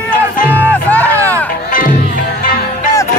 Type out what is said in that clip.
さあ。